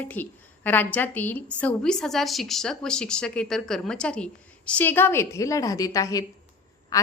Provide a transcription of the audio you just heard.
राज्यातील 26,000 शिक्षक व शिक्षकेतर कर्मचारी शेगाव येथे लढा देत आहेत.